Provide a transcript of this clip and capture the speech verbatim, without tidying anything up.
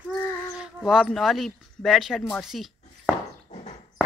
वाब नाल ही बैट शैट मारसी।